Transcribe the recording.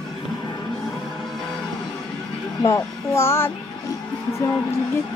Bon, ладно.